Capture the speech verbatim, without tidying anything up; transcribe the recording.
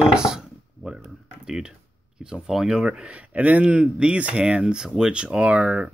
Whatever, dude. Keeps on falling over. And then these hands, which are